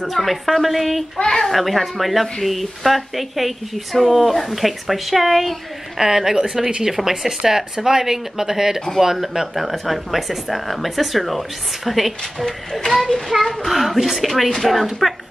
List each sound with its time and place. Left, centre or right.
0.0 s speech: centre
1.1 s a child's voice: left
1.4 s speech: centre
5.9 s speech: centre
13.7 s speech: centre
14.3 s speech: centre